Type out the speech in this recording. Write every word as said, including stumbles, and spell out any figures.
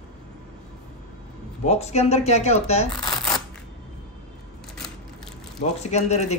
Box के अंदर क्या क्या होता है, बॉक्स के अंदर।